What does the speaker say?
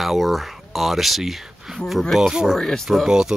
Hour odyssey for both of